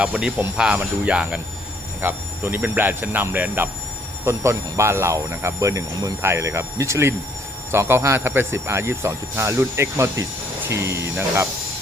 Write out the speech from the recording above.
ครับวันนี้ผมพามันดูยางกันนะครับ ตัวนี้เป็นแบรนด์ชั้นนำเลยอันดับต้นๆของบ้านเรานะครับ เบอร์หนึ่งของเมืองไทยเลยครับมิชลิน 295/80 R 22.5 รุ่น X Multi T นะครับ